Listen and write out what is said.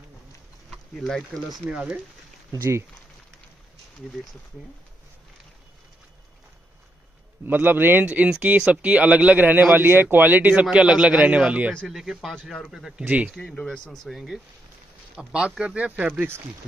ये light colours में आ गए जी, ये देख सकते हैं। मतलब रेंज इनकी सबकी अलग अलग रहने वाली है, क्वालिटी सबकी अलग अलग रहने वाली है। से लेके 5000 रुपए तक के इंडो वेस्टर्न रहेंगे। अब बात करते हैं फैब्रिक्स की।